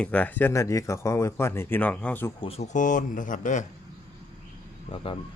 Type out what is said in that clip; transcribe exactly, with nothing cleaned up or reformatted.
ก็เซียนนาดีก็ขออวยพรให้พี่น้องเฮาสุขุสุคนนะครับเด้อ แล้วก็